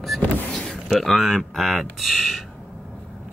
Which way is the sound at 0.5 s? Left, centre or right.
Centre.